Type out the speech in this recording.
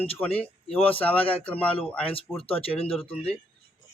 ఉంచుకొని ఏవో సేవా కార్యక్రమాలు ఆయన స్ఫూర్తితో చేయడం జరుగుతుంది.